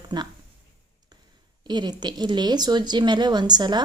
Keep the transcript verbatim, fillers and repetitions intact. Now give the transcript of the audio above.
ಈ ರೀತಿ ಇಲ್ಲಿ ಸೂಜಿ ಮೇಲೆ ಒಂದು ಸಲ.